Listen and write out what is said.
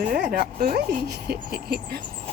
อเนาะเอ้ย